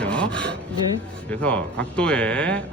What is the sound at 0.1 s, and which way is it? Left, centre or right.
Rub, centre.